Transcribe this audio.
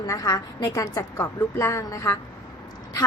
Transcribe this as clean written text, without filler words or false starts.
นะคะ ในการจัดกรอบรูปร่างนะคะ